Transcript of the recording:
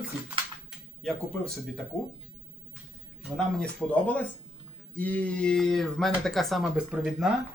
Я купив собі таку. Вона мені сподобалась. І в мене така сама безпровідна.